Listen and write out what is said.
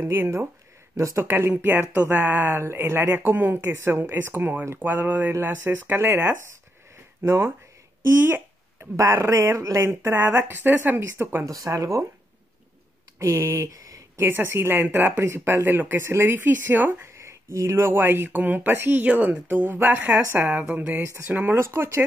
Nos toca limpiar toda el área común, que es como el cuadro de las escaleras, ¿no? Y barrer la entrada que ustedes han visto cuando salgo, que es así la entrada principal de lo que es el edificio, y luego hay como un pasillo donde tú bajas a donde estacionamos los coches.